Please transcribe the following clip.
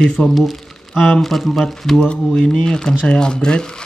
VivoBook A442U ini akan saya upgrade.